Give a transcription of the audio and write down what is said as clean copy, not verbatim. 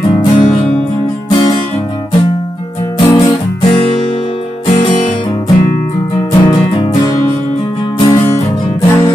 (no speech)